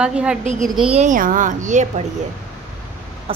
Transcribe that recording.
की हड्डी गिर गई है यहाँ, ये पड़ी है।